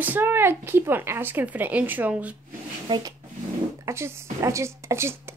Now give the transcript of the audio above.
Sorry I keep on asking for the intros. Like, I just.